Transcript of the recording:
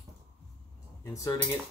Inserting it.